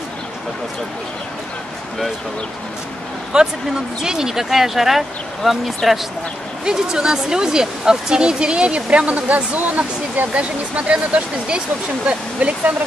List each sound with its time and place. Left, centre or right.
3.3 s speech: centre
5.8 s speech: centre
6.6 s speech: centre; by 10.2 s right
10.3 s speech: right